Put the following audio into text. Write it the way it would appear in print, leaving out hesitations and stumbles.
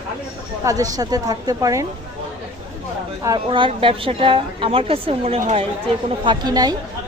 কাজের সাথে থাকতে পারেন। আর ওনার ব্যবসাটা আমার কাছে মনে হয় যে কোনো ফাঁকি নাই।